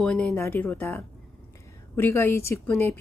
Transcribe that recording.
구원의 날이로다. 우리가 이 직분의